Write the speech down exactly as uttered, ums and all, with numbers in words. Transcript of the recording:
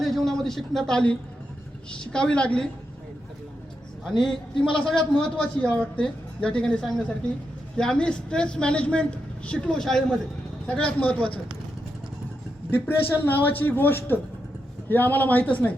जीवनामध्ये शिकण्यात आली, शिकावी लागली आणि ती मला सगळ्यात महत्त्वाची वाटते या ठिकाणी सांगण्यासारखी की आम्ही स्ट्रेस मॅनेजमेंट शिकलो शाळेमध्ये. सगळ्यात महत्त्वाचं, डिप्रेशन नावाची गोष्ट ही आम्हाला माहीतच नाही.